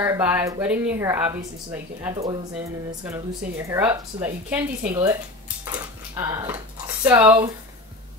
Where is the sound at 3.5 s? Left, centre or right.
Centre.